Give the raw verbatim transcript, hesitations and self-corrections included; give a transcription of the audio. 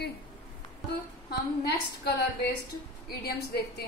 अब हम next colour based idioms देखते हैं।